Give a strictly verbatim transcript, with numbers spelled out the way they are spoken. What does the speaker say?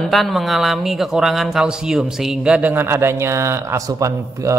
Rentan mengalami kekurangan kalsium, sehingga dengan adanya asupan.